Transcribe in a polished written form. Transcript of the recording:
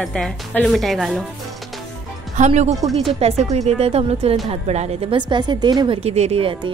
जाता है। चलो मिठाई खा लो। हम लोगों को भी जब पैसे कोई देता है तो हम लोग तुरंत हाथ बढ़ा लेते हैं, बस पैसे देने भर की देरी रहती है।